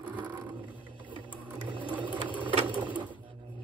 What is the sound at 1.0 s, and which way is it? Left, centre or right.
Sewing machine, centre.